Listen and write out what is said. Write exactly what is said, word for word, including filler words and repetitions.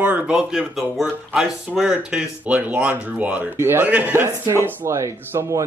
We both gave it the worst. I swear it tastes like laundry water. Yeah, like, that tastes like someone.